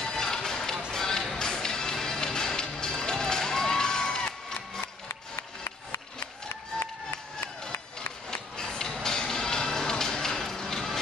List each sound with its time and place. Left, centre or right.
0.0 s music: centre
5.0 s music: left
8.3 s music: centre